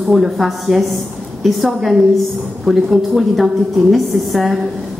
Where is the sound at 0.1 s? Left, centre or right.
Centre.